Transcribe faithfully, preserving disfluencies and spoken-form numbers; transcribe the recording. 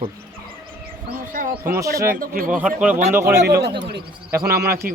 সমস্যা কি হট করে বন্ধ করে দিল, এখন আমরা কি।